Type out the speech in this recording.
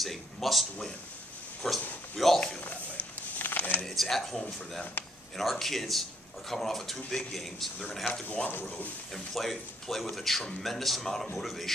A must-win. Of course, we all feel that way. And it's at home for them. And our kids are coming off of two big games, and they're going to have to go on the road and play with a tremendous amount of motivation.